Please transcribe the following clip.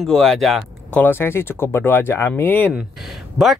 Aja. Kalau saya sih cukup berdoa aja, amin. Baik.